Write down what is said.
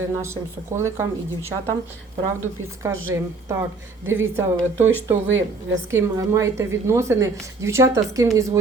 Нашим соколикам і дівчатам правду підскажи. Так, дивіться, той, що ви з ким маєте відносини, дівчата, з ким із.